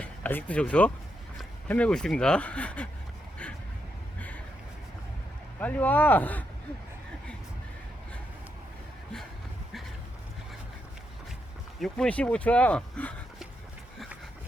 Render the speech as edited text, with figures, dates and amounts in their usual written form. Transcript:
아직도 저기서 헤매고 있습니다. 빨리 와! 6분 15초야.